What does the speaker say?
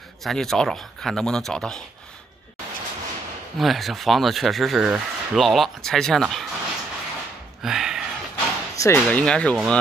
咱去找找，看能不能找到。哎，这房子确实是老了，拆迁的。哎，这个应该是我们。